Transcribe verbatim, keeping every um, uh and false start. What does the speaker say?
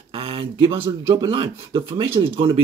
And give us a drop a line. The formation is going to be.